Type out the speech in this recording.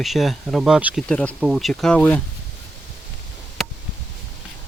Się robaczki teraz pouciekały.